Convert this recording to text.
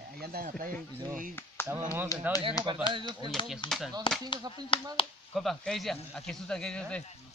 Allá anda en la playa. Y luego, estábamos sentados y dice mi compa: "Oye, aquí asustan". No se chinga esa pinche madre. Compa, ¿qué decía? Aquí asustan, ¿qué dice usted?